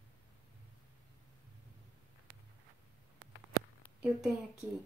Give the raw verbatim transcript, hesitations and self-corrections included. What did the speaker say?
Eu tenho aqui